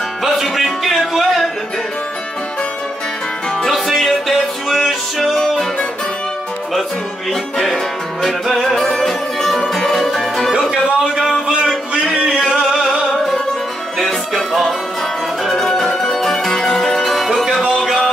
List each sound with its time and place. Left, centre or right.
0.2 s music: centre
3.6 s music: centre
7.5 s music: centre
11.4 s a sound: centre
12.4 s music: centre
13.9 s music: centre
15.4 s music: centre